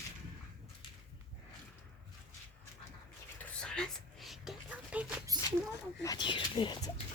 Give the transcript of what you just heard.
Adam gibi dursanız. Gel lan ben seni Hadi yürü Berat.